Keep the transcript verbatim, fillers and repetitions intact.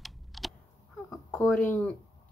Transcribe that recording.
Корень.